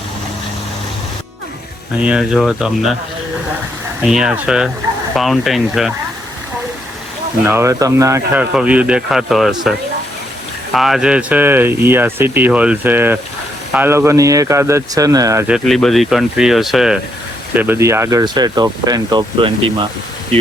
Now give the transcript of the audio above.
અહીંયા જો તમને અહીંયા છે ફાઉન્ટેન છે અને હવે તમને આખે આખો વ્યૂ દેખાતો હશે. આ જે છે એ આ સિટી હોલ છે. આ લોકોની એક આદત છે ને, આ જેટલી બધી કન્ટ્રીઓ છે તે બધી આગળ છે ટોપ 10, ટોપ 20માં.